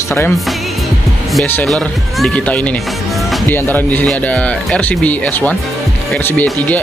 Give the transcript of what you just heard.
Rem best seller di kita ini nih. Di antara di sini ada RCB S1, RCB E3,